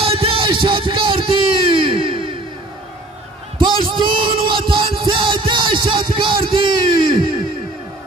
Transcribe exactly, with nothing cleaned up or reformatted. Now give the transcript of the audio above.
दहशतगर्दी, पश्तून वतन से दहशतगर्दी।